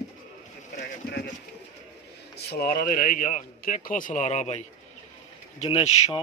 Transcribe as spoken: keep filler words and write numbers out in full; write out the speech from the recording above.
सलारा ते रह गया। देखो सलारा भाई जिन्ने शान।